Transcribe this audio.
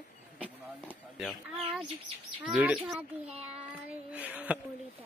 आज वीडियो।